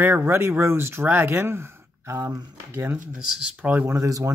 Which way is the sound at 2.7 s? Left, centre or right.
Right.